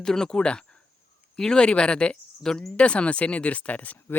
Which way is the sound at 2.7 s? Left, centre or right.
Left.